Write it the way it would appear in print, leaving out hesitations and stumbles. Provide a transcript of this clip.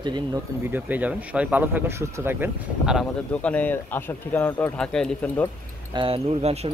প্রতিদিন নতুন ভিডিও পেয়ে যাবেন। সবাই ভালো থাকবেন, সুস্থ থাকবেন। আর আমাদের দোকানে আসার ঠিকানাটা ঢাকা এলিফ্যান্ট রোড, নূর ম্যানশন।